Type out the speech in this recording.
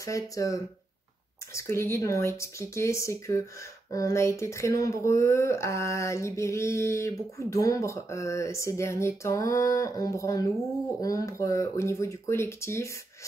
Fait, ce que les guides m'ont expliqué, c'est que on a été très nombreux à libérer beaucoup d'ombres ces derniers temps, ombre en nous, ombre au niveau du collectif.